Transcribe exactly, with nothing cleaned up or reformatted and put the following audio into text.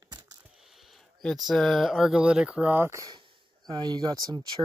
It's a argillitic rock. Uh, you got some chert.